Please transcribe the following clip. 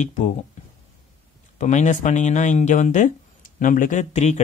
போகும். இப்போ மைனஸ் பண்ணிங்கன்னா இங்கே வந்து நம்மளுக்கு 3.